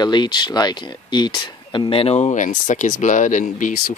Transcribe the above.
A leech like eat a minnow and suck his blood and be super.